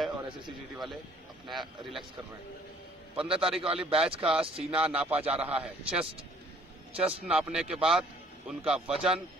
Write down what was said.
और SSC GD वाले अपना रिलैक्स कर रहे हैं। 15 तारीख वाली बैच का सीना नापा जा रहा है, चेस्ट नापने के बाद उनका वजन।